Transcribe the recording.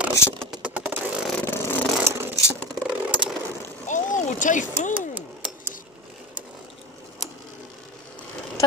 Oh, Typhoon!